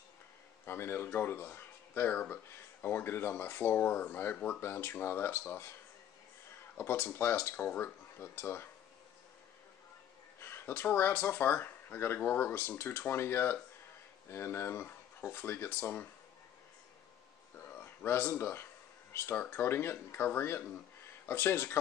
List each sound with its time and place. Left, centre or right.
0.7 s speech: left
6.8 s speech: left
10.4 s speech: left
18.0 s speech: left